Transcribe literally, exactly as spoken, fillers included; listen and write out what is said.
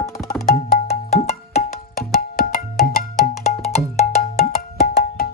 (no speech)